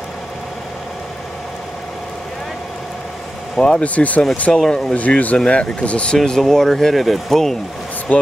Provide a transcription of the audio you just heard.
Well, obviously some accelerant was used in that, because as soon as the water hit it, it boom, exploded.